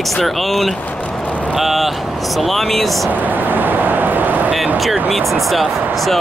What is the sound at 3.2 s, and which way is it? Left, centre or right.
Vehicle, right.